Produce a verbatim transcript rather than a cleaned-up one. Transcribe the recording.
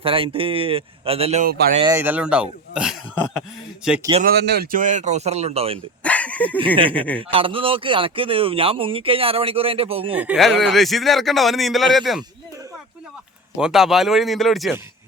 സാറേ, അതിനകത്ത് അതെല്ലാം പഴയ ഇതെല്ലാം ഉണ്ടാവും. ഷക്കീറിനെ തന്നെ ഒലിച്ചു പോയ ട്രൗസറെല്ലാം ഉണ്ടാവും അതിന്റെ. നടന്നു നോക്ക്, അനക്ക് ഇത് ഞാൻ മുങ്ങിക്കഴിഞ്ഞാൽ അരമണിക്കൂർ അതിന്റെ പൊങ്ങും. റഷീദിനെ ഇറക്കണ്ട, അവന് നീന്തൽ അറിയാത്ത. ഓൻ തപാൽ വഴി നീന്തൽ പഠിച്ചാ.